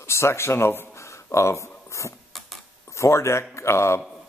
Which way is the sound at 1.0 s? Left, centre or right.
Left.